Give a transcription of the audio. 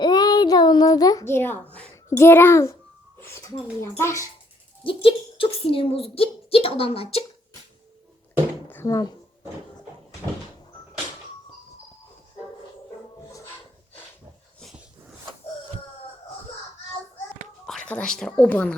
Neydi onun adı? Geri al. Geri al. Uf, tamam ya ver. Git git. Çok sinirim bozuk. Git git odamdan çık. Tamam. Arkadaşlar o bana.